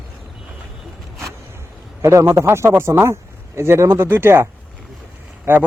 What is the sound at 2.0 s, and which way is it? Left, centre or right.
A man's voice, right.